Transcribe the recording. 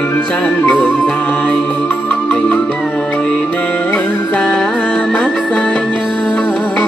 Sang đường dài vì đời nên ra mắt xa nhau.